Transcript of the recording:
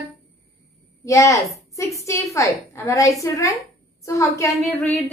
Yes, 65. Am I right, children? So how can we read